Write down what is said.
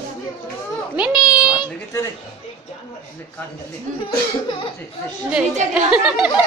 Mini. ले, ले।